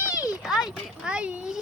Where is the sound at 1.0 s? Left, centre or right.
Centre.